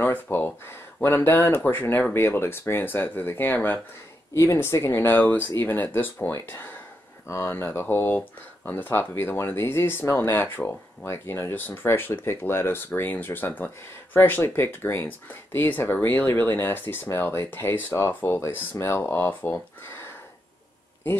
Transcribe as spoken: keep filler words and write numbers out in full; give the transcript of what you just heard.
North Pole. When I'm done, of course, you'll never be able to experience that through the camera, even sticking your nose, even at this point, on uh, the hole on the top of either one of these. These smell natural, like, you know, just some freshly picked lettuce, greens or something. Freshly picked greens. These have a really, really nasty smell. They taste awful. They smell awful. These